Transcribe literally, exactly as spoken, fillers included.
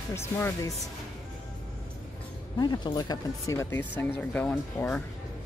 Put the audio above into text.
There's more of these. I might have to look up and see what these things are going for.